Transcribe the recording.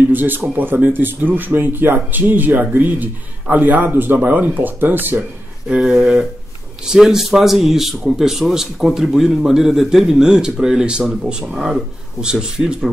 Esse comportamento esdrúxulo em que atinge e agride aliados da maior importância, se eles fazem isso com pessoas que contribuíram de maneira determinante para a eleição de Bolsonaro, os seus filhos,